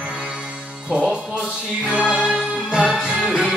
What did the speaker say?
今年は祭り。